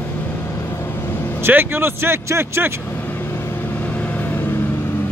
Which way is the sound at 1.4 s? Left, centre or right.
Right.